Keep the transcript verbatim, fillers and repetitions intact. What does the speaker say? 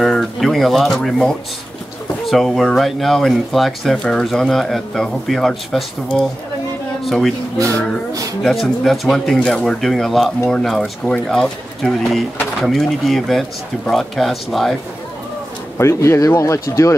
We're doing a lot of remotes. So we're right now in Flagstaff, Arizona at the Hopi Arts Festival. So we, we're that's that's one thing that we're doing a lot more now is going out to the community events to broadcast live. Oh, yeah, they won't let you do it.